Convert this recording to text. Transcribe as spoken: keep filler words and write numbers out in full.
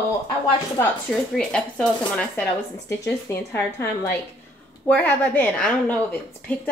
I watched about two or three episodes, and when I said I was in stitches the entire time, like, where have I been? I don't know if it's picked